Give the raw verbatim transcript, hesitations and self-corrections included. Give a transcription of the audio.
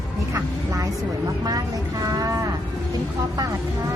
นี่ค่ะ ลายสวยมากๆเลยค่ะ เป็นคอปาดค่ะ